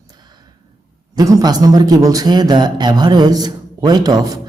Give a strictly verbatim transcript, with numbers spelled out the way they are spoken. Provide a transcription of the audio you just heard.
দেখুন, পাঁচ নম্বর কি বলছে? The average weight of